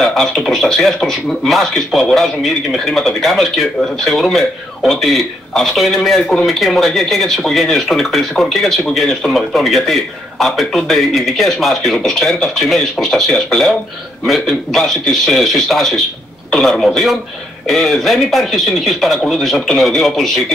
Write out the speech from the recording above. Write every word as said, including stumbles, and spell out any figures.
Αυτοπροστασίας, προς μάσκες που αγοράζουμε οι ίδιοι με χρήματα δικά μας και θεωρούμε ότι αυτό είναι μια οικονομική αιμορραγία και για τις οικογένειες των εκπαιδευτικών και για τις οικογένειες των μαθητών, γιατί απαιτούνται ειδικές μάσκες, όπως ξέρετε, αυξημένης προστασίας πλέον, με βάση τις συστάσεις των αρμοδίων. Ε, δεν υπάρχει συνεχής παρακολούθηση από τον ΕΟΔΥ όπως ζητεί.